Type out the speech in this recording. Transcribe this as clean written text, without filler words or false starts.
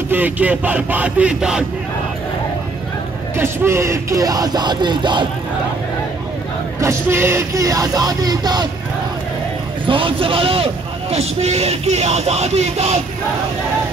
की बर्बादी तक, कश्मीर की आजादी तक, कश्मीर की आजादी तक, जोर से बोलो, कश्मीर की आजादी तक।